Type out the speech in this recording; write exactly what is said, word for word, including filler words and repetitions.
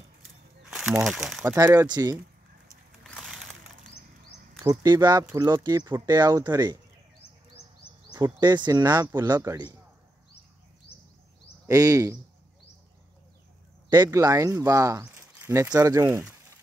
ମହକ। କଥାରେ ଅଛି, ଫୁଟିବା ଫୁଲ କି ଫୁଟେ ଆଉ ଥରେ, ଫୁଟେ ସିନା ଫୁଲକଢ଼ି। ଏଇ ଟ୍ୟାଗ୍ ଲାଇନ୍ ବା ନେଚର ଯେଉଁ।